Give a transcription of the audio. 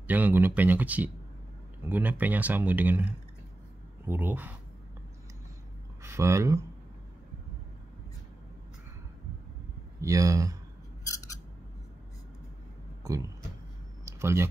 Jangan guna pen yang kecil. Guna pen yang sama dengan huruf. Fal ya kul. Fal.